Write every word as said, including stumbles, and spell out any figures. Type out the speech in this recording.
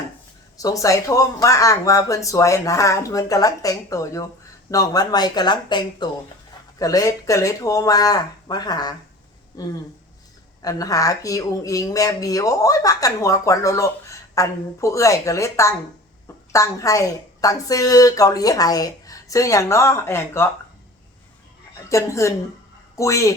สงสัยโทรมาอ้างว่าเพิ่นสวยนะเพิ่นกำลังแต่งตัวอยู่น้องวันใหม่กำลังแต่งตัว ก็เลยก็เลยโทรมามาหา อืม อันหาพี่อุงอิงแม่บีโอ้ยพักกันหัวขวัญโลโลอันผู้เอื้อยก็เลยตั้ง ตั้งให้ตั้งซื้อเกาหลีให้ซื้ออย่างเนาะอย่างก็ จนหึนกุย